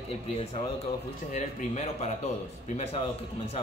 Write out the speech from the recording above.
El sábado que vos fuiste era el primero para todos, primer sábado que comenzaba.